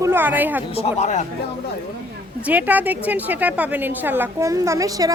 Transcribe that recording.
গুলো 2.5 হাত বহর। যেটা দেখছেন সেটাই পাবেন ইনশাল্লাহ, কম দামে সেরা।